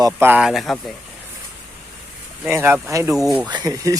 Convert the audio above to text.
บ่อปลานะครับเนี่ย นี่ครับให้ดู